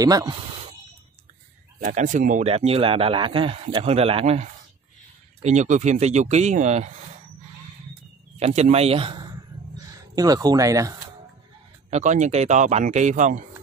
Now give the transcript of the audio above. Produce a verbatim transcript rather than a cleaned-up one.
Điểm á là cảnh sương mù đẹp như là Đà Lạt á, đẹp hơn Đà Lạt nữa. Y như coi phim Tây Du Ký mà cảnh trên mây á. Nhất là khu này nè, nó có những cây to bành cây phải không?